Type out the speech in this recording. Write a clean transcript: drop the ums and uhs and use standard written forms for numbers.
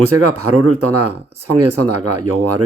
모세가 바로를 떠나 성에서 나가 여호와를